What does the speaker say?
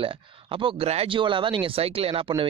அப்போது கிராஜுவலாக தான் நீங்கள் சைக்கிள் என்ன பண்ணுவீங்க?